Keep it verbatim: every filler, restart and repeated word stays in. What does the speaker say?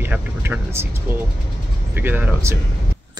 We have to return to the seats. We'll figure that out soon.